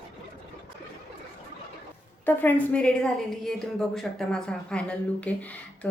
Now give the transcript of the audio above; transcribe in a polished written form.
तर फ्रेंड्स, मी रेडी झालेली आहे. तुम्ही बघू शकता माझा फायनल लुक आहे. तर.